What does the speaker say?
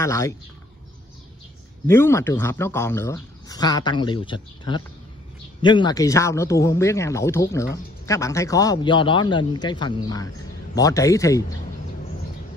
Lại. Nếu mà trường hợp nó còn nữa, pha tăng liều xịt hết. Nhưng mà kỳ sau nữa tôi không biết nha, đổi thuốc nữa. Các bạn thấy khó không? Do đó nên cái phần mà bọ trĩ thì.